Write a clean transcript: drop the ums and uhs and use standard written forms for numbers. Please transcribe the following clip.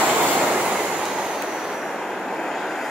(no speech)